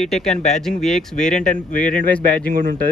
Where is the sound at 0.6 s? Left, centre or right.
Centre.